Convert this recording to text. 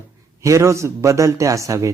हे रोज बदलते असावेत.